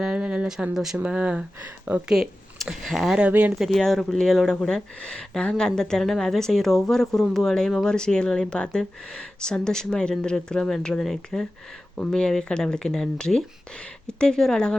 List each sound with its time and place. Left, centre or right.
0.0 s a sound: centre
0.7 s speech: centre
0.9 s speech: right
2.0 s speech: centre